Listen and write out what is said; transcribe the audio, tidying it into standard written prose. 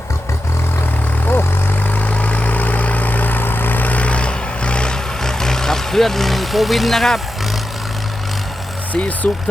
โอ้ ขับเคลื่อน four wheel นะครับ สี่สูบ.